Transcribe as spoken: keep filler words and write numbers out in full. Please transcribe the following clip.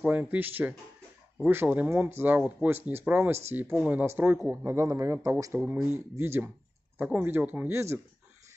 половиной тысячи вышел ремонт за вот поиск неисправности и полную настройку на данный момент того, что мы видим. В таком виде вот он ездит.